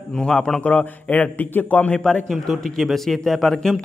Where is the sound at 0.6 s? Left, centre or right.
Left.